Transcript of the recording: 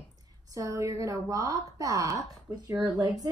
So you're gonna rock back with your legs.